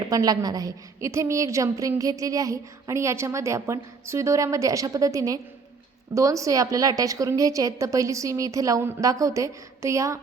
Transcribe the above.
पण लागणार आहे. इथे मी एक जंपरिंग घेतलेली आहे आणि याच्यामध्ये आपण सुईदोऱ्यामध्ये अशा पद्धतीने दोन सुई आपल्याला अटॅच करून घ्यायचे आहेत. तर पहिली सुई मी इथे लावून दाखवते. तर या.